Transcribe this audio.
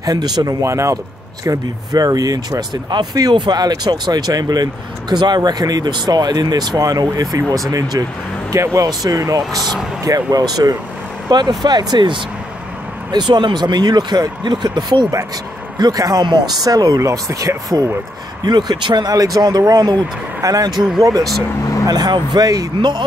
Henderson and Wijnaldum. It's going to be very interesting. I feel for Alex Oxlade-Chamberlain because I reckon he'd have started in this final if he wasn't injured. Get well soon, Ox. Get well soon. But the fact is, it's one of them. I mean, you look at the fullbacks. You look at how Marcelo loves to get forward. You look at Trent Alexander-Arnold and Andrew Robertson and how they not